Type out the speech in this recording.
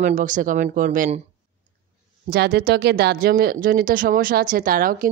Comment বক্সে comment করবেন। যাদের ত্বকে দাঁতজনিত সমস্যা আছে তারাও কিন্তু।